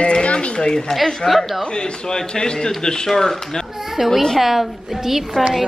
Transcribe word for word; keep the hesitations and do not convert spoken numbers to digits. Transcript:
So you have It's good though. Okay, so I tasted the shark. Now So we have deep fried.